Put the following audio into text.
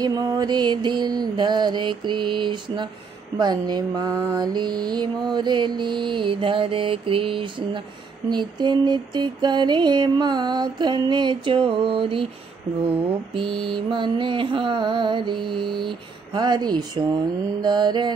मोरे दिल धर कृष्ण, बनमाली मुरलीधर कृष्ण। नित नित करे माखन चोरी, गोपी मनहारी। हरि सुंदर।